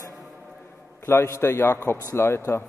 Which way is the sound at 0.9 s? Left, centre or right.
Left.